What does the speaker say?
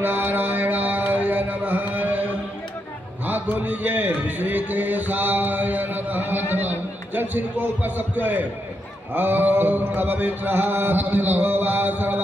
नारायणाय नमः। हाथ धो लीजिए। ऋषिकेशाय नमः। जल छिड़को ऊपर सबके। ओम अपवित्रः पवित्रो वा।